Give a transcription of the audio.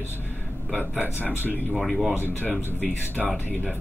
But that's absolutely what he was in terms of the stud he left.